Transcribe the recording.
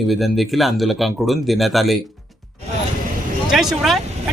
निवेदन देखील आंदोलकांकडून देण्यात आले. जय शिवराय.